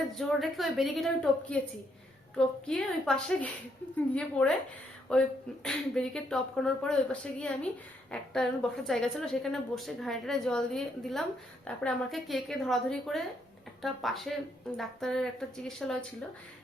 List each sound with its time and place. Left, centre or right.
0.1 s a woman's voice: centre
5.6 s a woman's voice: centre